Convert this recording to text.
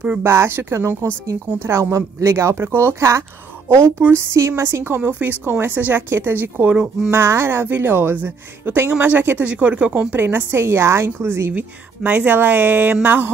por baixo, que eu não consegui encontrar uma legal pra colocar, ou por cima, assim como eu fiz com essa jaqueta de couro maravilhosa. Eu tenho uma jaqueta de couro que eu comprei na C&A, inclusive, mas ela é marrom.